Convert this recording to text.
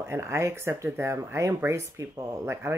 And I accepted them. I embraced people. Like, I don't